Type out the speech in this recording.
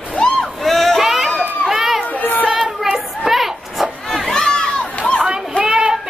Give them some respect. I'm here.